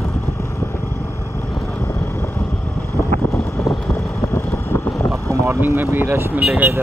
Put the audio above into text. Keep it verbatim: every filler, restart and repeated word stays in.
आपको मॉर्निंग में भी रश मिलेगा इधर।